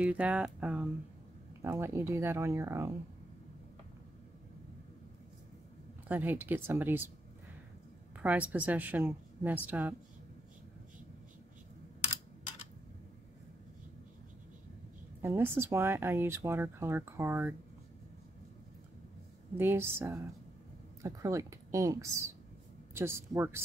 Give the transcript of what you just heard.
Do that. I'll let you do that on your own. I'd hate to get somebody's prized possession messed up. And this is why I use watercolor card. These acrylic inks just work.